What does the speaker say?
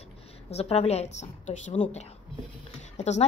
Заправляется, то есть внутрь. Это значит,